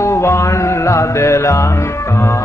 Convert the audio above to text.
වන් ලද ලංකා.